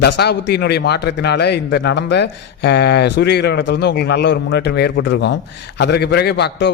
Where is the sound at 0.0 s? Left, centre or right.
Left.